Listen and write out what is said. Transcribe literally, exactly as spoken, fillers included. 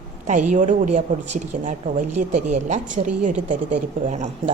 തരിയോട് കൂടിയാണ് പൊടിച്ചിരിക്കുന്നത് കേട്ടോ. വലിയ തരിയല്ല, ചെറിയൊരു തരി തരിപ്പ് വേണം.